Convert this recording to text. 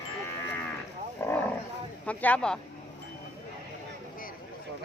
ของเจ้าบ่